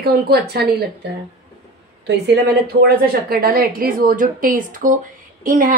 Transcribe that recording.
उनको अच्छा नहीं लगता है, तो इसीलिए मैंने थोड़ा सा शक्कर डाला, एटलीस्ट वो जो टेस्ट को।